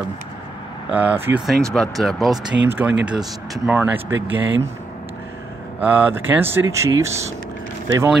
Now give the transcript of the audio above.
A few things about both teams going into tomorrow night's big game. The Kansas City Chiefs, they've only